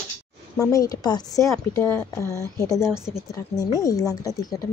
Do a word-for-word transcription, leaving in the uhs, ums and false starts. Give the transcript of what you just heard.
මම ඊට පස්සේ අපිට හෙට දවසේ විතරක් නෙමෙයි ඊළඟට දිගටම.